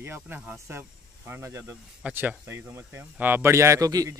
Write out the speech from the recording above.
ये अपने हाथ से फाड़ना ज़्यादा अच्छा सही समझते हैं हम। हाँ बढ़िया है, क्योंकि।